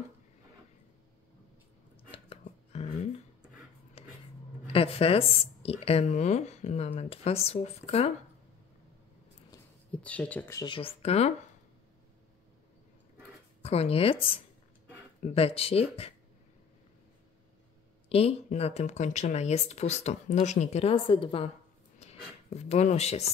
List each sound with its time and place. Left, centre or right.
2.0 s a sound: left
4.7 s speech: left
9.5 s speech: centre; by 11.3 s left
13.6 s speech: left
18.0 s speech: left
22.5 s speech: left